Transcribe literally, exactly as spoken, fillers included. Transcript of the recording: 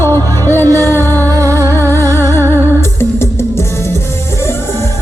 ละนา